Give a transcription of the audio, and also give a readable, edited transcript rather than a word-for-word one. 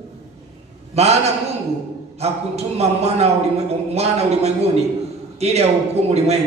Maana Mungu hakutuma mwana ulimwenguni ili ahukumu ulimwengu.